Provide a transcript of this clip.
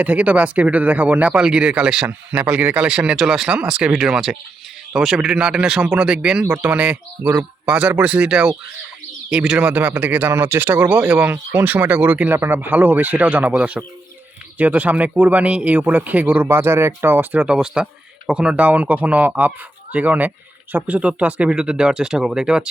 থাকি। তবে আজকের ভিডিওতে দেখাবো নেপাল গিরের কালেকশন। নেপাল গিরের কালেকশন নিয়ে চলে আসলাম আজকের ভিডিওর মাঝে। তো অবশ্যই ভিডিওটি না টেনে সম্পূর্ণ দেখবেন। বর্তমানে গরুর বাজার পরিস্থিতিটাও এই ভিডিওর মাধ্যমে আপনাদেরকে জানানোর চেষ্টা করব এবং কোন সময়টা গরু কিনলে আপনারা ভালো হবে সেটাও জানাবো। দর্শক, যেহেতু সামনে কুরবানি, এই উপলক্ষে গরুর বাজারে একটা অস্থিরতা অবস্থা, কখনো ডাউন কখনো আপ, যে কারণে সব কিছু তথ্য আজকের ভিডিওতে দেওয়ার চেষ্টা করবো। দেখতে পাচ্ছি।